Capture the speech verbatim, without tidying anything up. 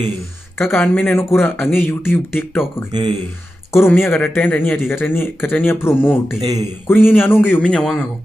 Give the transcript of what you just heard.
Kaka an mineno koro ang'e YouTube, TikTok gi. Eh. Koro miya kata tender ni ati kata ni kata ni promote. Eh. Koro ing'e ni an onge yo minya wang'ago.